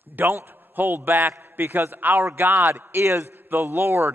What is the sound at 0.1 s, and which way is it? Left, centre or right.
A man's voice, right.